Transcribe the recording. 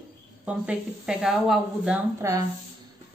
Vamos ter que pegar o algodão pra